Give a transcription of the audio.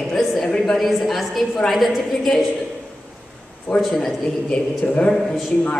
Everybody is asking for identification. Fortunately, he gave it to her, and she marched.